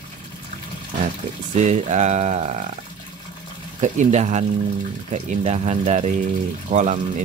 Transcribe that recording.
Nah, keindahan dari kolam.